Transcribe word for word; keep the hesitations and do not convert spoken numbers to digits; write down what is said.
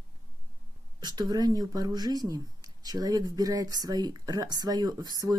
Что в раннюю пору жизни человек вбирает в свой, свое, в свой